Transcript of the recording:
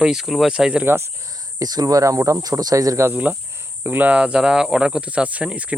School বয় সাইজের গাছ, school বয় rambutan ছোটো সাইজের গাছগুলা, এগুলা যারা অর্ডার করতে চাচ্ছেন স্ক্রিন।